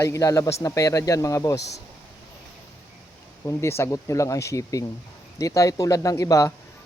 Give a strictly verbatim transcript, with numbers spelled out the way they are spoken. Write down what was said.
Ilalabas na pera dyan, mga boss. Kundi sagot nyo lang ang shipping. Di tayo tulad ng iba.